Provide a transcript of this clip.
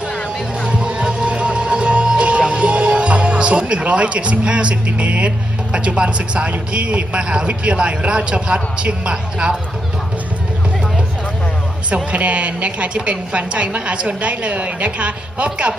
สูง 175 เซนติเมตร ปัจจุบันศึกษาอยู่ที่มหาวิทยาลัยราชภัฏเชียงใหม่ครับ ส่งคะแนนนะคะที่เป็นขวัญใจมหาชนได้เลยนะคะพบกับ